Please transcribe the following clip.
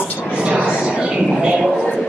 Just huge.